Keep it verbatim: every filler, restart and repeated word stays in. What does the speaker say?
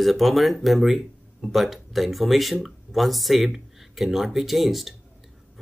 Is a permanent memory, but the information once saved cannot be changed.